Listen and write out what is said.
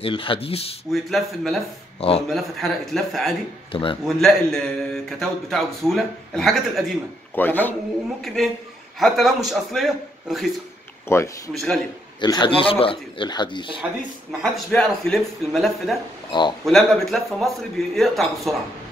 الحديث. ويتلف الملف. لو الملف اتحرق يتلف عادي. تمام. ونلاقي ال cutout بتاعه بسهولة، الحاجات القديمة. كويس. تمام. وممكن إيه حتى لو مش أصلية رخيصة. كويس. مش غالية. مش هتغرمك الحديث بقى كتير. الحديث. الحديث محدش بيعرف يلف الملف ده. ولما بتلف مصري بيقطع بسرعة.